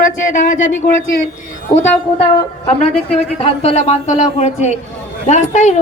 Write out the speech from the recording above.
করেছে, রাহাজানি করেছে, কোথাও কোথাও আমরা দেখতে পাচ্ছি ধানতলা বানতলাও করেছে। রাস্তায়।